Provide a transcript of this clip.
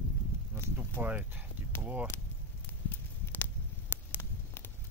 Наступает тепло.